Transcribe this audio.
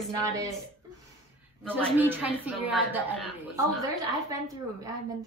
Not it. This was me trying to figure out the editing. Oh, I've been through.